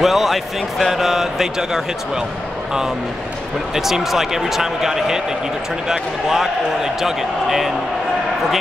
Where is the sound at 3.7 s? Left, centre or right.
Centre.